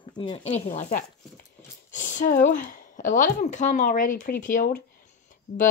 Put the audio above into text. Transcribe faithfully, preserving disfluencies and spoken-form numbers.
you know, anything like that. So a lot of them come already pretty peeled, but